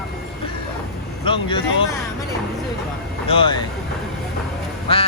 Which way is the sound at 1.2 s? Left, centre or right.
Centre.